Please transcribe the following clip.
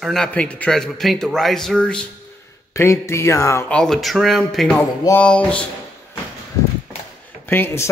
Or not paint the treads, but paint the risers, paint the all the trim, paint all the walls, paint inside.